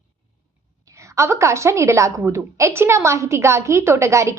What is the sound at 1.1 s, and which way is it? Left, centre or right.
A woman's voice, right.